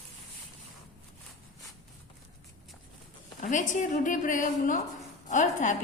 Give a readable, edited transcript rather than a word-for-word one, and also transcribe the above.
હવે છે રૂઢિપ્રયોગનો અર્થ આપી.